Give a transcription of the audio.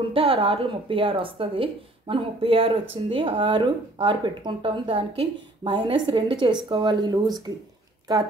ఉంటే 6 6 36 వస్తుంది. మనం 36 వచ్చింది, 6 6 పెట్టుకుంటాం. దానికి -2 చేసుకోవాలి ఈ లూజ్కి.